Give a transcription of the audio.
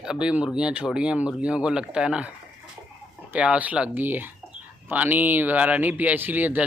अभी मुर्गियां छोड़ी हैं, मुर्गियों को लगता है ना प्यास लग गई है, पानी वगैरह नहीं पिया, इसीलिए।